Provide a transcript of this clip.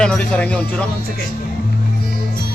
ನೋಡಿ ಸರ್, ಹಂಗೆ ಒಂಚೂರು.